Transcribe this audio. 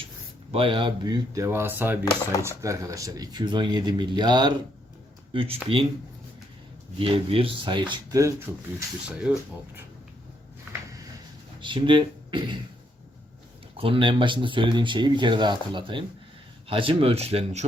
Bayağı büyük, devasa bir sayı çıktı arkadaşlar. 217 milyar 3000 diye bir sayı çıktı. Çok büyük bir sayı oldu. Şimdi konunun en başında söylediğim şeyi bir kere daha hatırlatayım. Hacim ölçülerinin çok